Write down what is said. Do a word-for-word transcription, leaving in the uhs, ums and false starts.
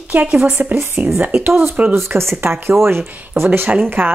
O que é que você precisa? E todos os produtos que eu citar aqui hoje, eu vou deixar linkado.